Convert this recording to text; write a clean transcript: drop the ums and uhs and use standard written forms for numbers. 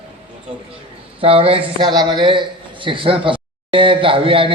84 सालामध्ये शिक्षण 10वी आणि.